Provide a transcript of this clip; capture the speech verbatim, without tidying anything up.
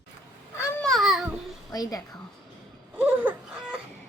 ওই দেখো।